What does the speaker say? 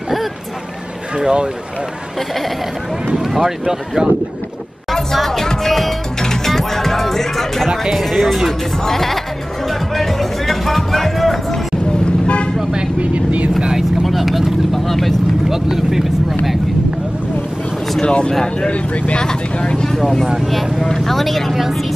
You're always excited. I already felt a drop. Walking through. And I can't hear you. Rum Market, we get these guys. Come on up. Welcome to the Bahamas. Welcome to the famous Rum Market. Straw Market. Straw Market. Yeah. I want to get the girls.